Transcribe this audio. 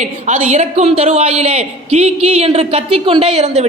அது இறக்கும் தருவாயிலே key key என்று கத்திக்கொண்டே இறந்து.